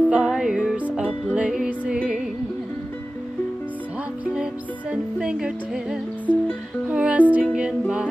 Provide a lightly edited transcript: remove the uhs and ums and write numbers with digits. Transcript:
Fires ablazing, soft lips and fingertips resting in my